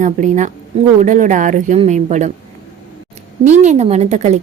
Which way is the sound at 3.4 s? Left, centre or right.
Right.